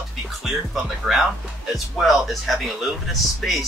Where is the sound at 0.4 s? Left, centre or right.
Centre.